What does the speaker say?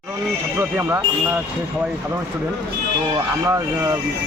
সাধারণ ছাত্রছাত্রী আমরা সবাই সাধারণ স্টুডেন্ট। তো আমরা।